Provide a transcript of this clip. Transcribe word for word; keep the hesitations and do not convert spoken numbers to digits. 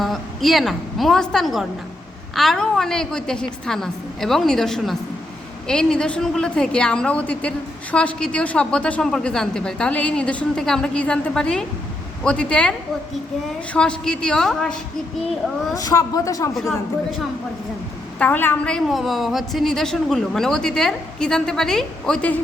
ইয়ে না, মহাস্থানগড় না, আরও অনেক ঐতিহাসিক স্থান আছে এবং নিদর্শন আছে। এই নিদর্শনগুলো থেকে আমরা অতীতের সংস্কৃতি ও সভ্যতা সম্পর্কে জানতে পারি। তাহলে এই নিদর্শন থেকে আমরা কি জানতে পারি? অতীতের অতীতের সংস্কৃতি ও সংস্কৃতি ও সভ্যতা সম্পর্কে জানতে সভ্যতা পারি। সম্পর্কে জানতে পারি। তাহলে আমরা এই ম- হচ্ছে নিদর্শনগুলো মানে অতীতের কি জানতে পারি? ঐতিহাসিক।